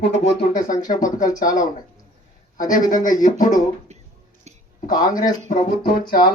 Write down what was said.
పోతుంటే సంక్షేమ పథకాలు చాలా ఉన్నాయి. అదేవిధంగా ఇప్పుడు కాంగ్రెస్ ప్రభుత్వం చాలా.